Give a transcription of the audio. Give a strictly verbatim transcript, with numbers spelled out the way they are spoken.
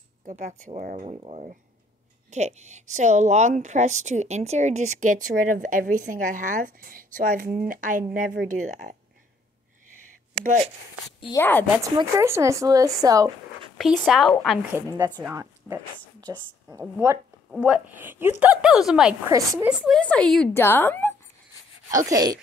Go back to where we were. Okay, so long press to enter just gets rid of everything I have. So I've n- I never do that. But yeah, that's my Christmas list. So peace out. I'm kidding. That's not. That's just what what you thought that was my Christmas list? Are you dumb? Okay.